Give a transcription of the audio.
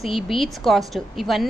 ఈ beads cost ఇవన్నీ.